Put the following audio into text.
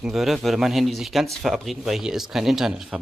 Würde, würde mein Handy sich ganz verabreden, weil hier ist kein Internet.